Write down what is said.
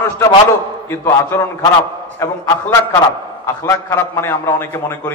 মানুষটা ভালো কিন্তু আচরণ খারাপ এবং আখলাক খারাপ। আখলাক খারাপ মানে আমরা অনেকে মনে করি।